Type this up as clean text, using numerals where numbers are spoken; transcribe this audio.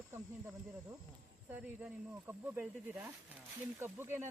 ಕಂಪ್ನಿಯಿಂದ ಬಂದಿರೋದು ಸರ್. ಈಗ ನೀವು ಕಬ್ಬು ಬೆಳೆದಿದ್ದೀರಾ, ನಿಮ್ಮ ಕಬ್ಬಿಗೆ.